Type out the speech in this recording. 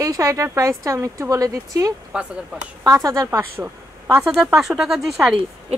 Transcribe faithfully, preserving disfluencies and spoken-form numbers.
এই শাড়িটার প্রাইসটা আমি একটু বলে দিচ্ছি, পাঁচ হাজার পাঁচশো। পাঁচ হাজার পাঁচশো। পাঁচ হাজার পাঁচশো টাকার যে শাড়ি।